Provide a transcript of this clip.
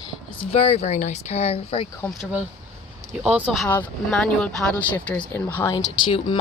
It's a very, very nice car, very comfortable. You also have manual paddle shifters in behind to